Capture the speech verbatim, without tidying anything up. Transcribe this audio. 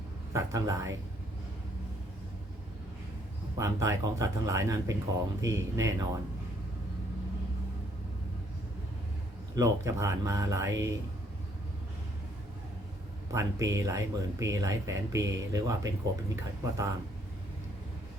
สัตว์ทั้งหลาย ความตายของสัตว์ทั้งหลายนั้นเป็นของที่แน่นอน โลกจะผ่านมาหลาย พันปีหลายหมื่นปีหลายแสนปี หรือว่าเป็นโขเป็นขัดก็ตาม